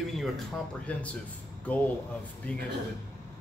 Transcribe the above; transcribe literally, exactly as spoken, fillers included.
Giving you a comprehensive goal of being able to.